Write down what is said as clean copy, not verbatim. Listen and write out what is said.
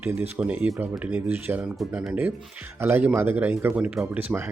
Detail తీసుకొని ఈ ప్రాపర్టీని విజిట్ చేయాలనుకుంటున్నానండి. అలాగే మా దగ్గర ఇంకా కొన్ని ప్రాపర్టీస్ మా